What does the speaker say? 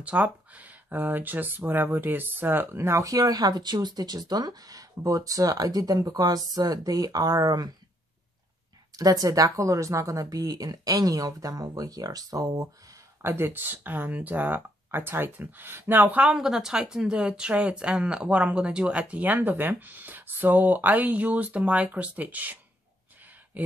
Top, just whatever it is. Now here I have two stitches done, but I did them because they are, that's it, that color is not gonna be in any of them over here. So I did, and I tighten. Now how I'm gonna tighten the threads and what I'm gonna do at the end of it. So I use the micro stitch.